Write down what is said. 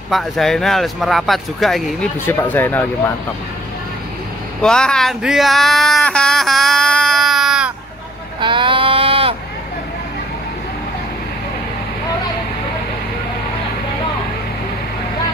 Pak Zainal wis merapat juga iki. Ini bisa Pak Zainal iki mantap. Wah, Andi ah. Ah.